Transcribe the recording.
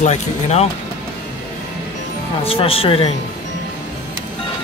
Like it, you know? That's frustrating.